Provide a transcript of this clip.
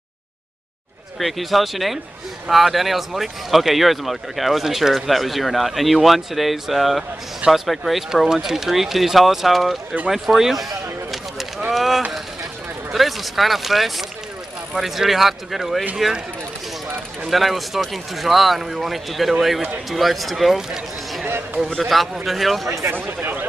Great. Can you tell us your name? Daniel Zmolik. Okay, you're Zmolik. Okay, I wasn't sure if that was you or not. And you won today's prospect race, Pro 123. Can you tell us how it went for you? The race was kind of fast, but it's really hard to get away here. And then I was talking to Joao and we wanted to get away with 2 laps to go over the top of the hill.